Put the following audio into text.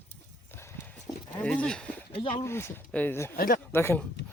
এই যে। এই যে আলু রয়েছে। এই যে দেখেন।